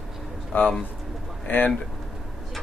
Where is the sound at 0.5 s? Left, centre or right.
Left.